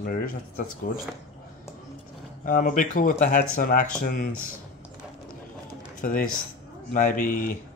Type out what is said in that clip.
Move. That's good. It'd be cool if they had some actions for this, maybe.